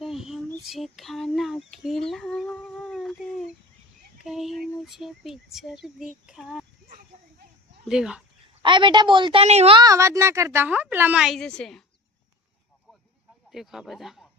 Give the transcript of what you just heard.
कहीं मुझे खाना खिला दे, कहीं मुझे पिक्चर दिखा। દેખો, અરે બેટા, બોલતા નહીં હો, અવાજ ના કરતા હો, પેલામાં આવી જશે. દેખો આ બધા.